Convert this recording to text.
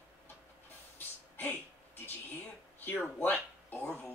Psst, hey, did you hear? Hear what? Orville.